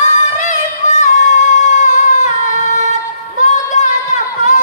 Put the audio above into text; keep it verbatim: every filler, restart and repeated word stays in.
Moga.